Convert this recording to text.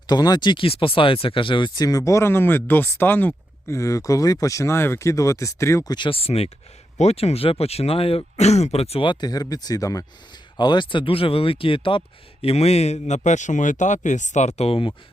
То вона тільки спасається, каже, ось цими боронами до стану, коли починає викидувати стрілку часник. Потім вже починає працювати гербіцидами. Але ж це дуже великий етап, і ми на першому етапі стартовому.